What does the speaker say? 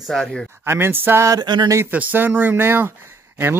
Inside here. I'm inside underneath the sunroom now, and